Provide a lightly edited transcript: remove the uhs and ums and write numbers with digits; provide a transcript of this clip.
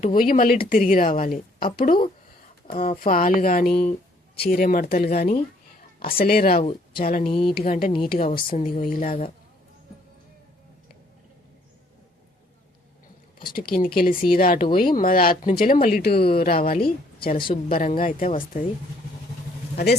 అటు పోయి మళ్ళీ ఇటు తిరిగి రావాలి. అప్పుడు ఫాల్ కానీ చీర మడతలు కానీ అసలే రావు. చాలా నీట్గా అంటే నీట్గా వస్తుంది. ఇలాగా ఫస్ట్ కిందికి వెళ్ళి సీదా అటు పోయి మళ్ళీ అటు నుంచి మళ్ళీ ఇటు రావాలి. చాలా శుభ్రంగా అయితే వస్తుంది. అదే.